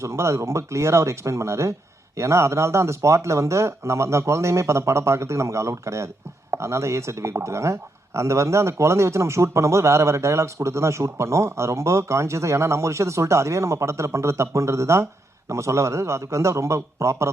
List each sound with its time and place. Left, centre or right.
0.0 s speech: right